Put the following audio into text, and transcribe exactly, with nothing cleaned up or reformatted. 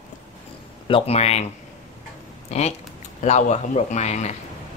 Lột màng. Đấy, lâu rồi không lột màng nè.